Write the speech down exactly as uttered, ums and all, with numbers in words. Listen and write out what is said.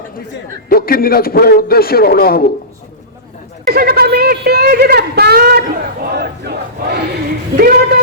দক্ষিণ দিনাজপুরের উদ্দেশ্যে রওনা হব। কমিটি জিন্দাবাদ। বিগত।